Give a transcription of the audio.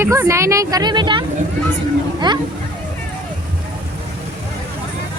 નાઈ નાઈ કરે બેટા, હે?